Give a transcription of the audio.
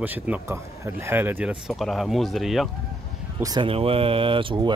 باش يتنقى. هاد الحالة ديال السوق راها مزرية وسنوات وهو.